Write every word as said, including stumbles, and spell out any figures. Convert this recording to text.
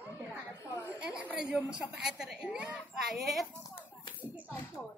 Enak yo mesok pahit rek. Pahit. Iki topo.